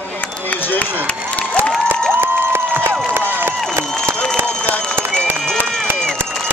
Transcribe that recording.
Musicians. Capital High School, Stonewall Jackson and Horace Mann.